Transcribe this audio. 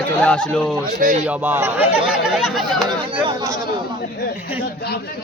চলে আসলো সেই অবাক।